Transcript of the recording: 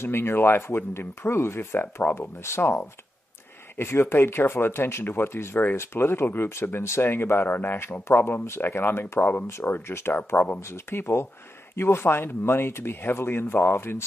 Mean your life wouldn't improve if that problem is solved. If you have paid careful attention to what these various political groups have been saying about our national problems, economic problems, or just our problems as people, you will find money to be heavily involved in